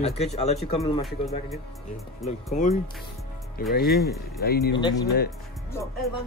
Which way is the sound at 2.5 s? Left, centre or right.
Centre.